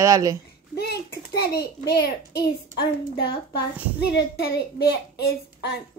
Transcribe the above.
Dale. Big teddy bear is on the bus. Little teddy bear is on.